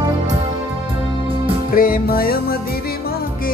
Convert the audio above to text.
ප්‍රේමයම දිවි මාගේ.